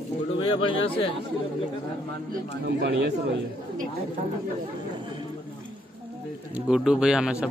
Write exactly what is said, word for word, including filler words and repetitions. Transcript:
गुड्डू भैया बढ़िया से, हम बढ़िया से भैया। गुड्डू भैया हमेशा।